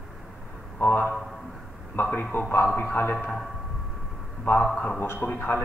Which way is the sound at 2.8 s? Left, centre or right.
Left.